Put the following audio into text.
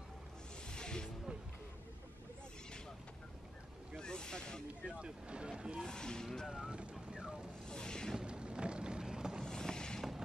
Готов.